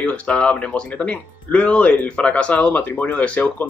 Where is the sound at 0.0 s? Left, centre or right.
Centre.